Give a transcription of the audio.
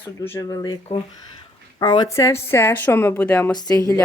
Дуже великого. А оце все, що ми будемо з цих гіляк?